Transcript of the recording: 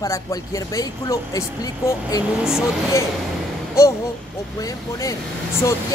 Para cualquier vehículo, explico en un sautier. Ojo, o pueden poner sautier.